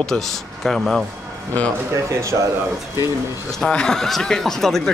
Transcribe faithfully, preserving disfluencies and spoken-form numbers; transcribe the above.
Het is karamel. Ja. Ik krijg geen shout-out. Geen Dat had ik.